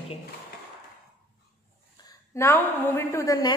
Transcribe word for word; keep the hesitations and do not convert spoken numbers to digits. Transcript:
Now moving to the next.